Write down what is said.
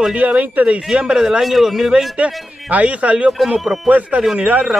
El día 20 de diciembre del año 2020, ahí salió como propuesta de unidad.